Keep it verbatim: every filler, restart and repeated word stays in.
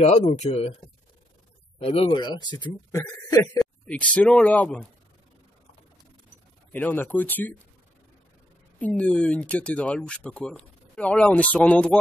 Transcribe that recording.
Là, donc, euh... ah ben voilà, c'est tout. Excellent l'arbre. Et là, on a quoi au-dessus? Une, une cathédrale ou je sais pas quoi. Alors là, on est sur un endroit.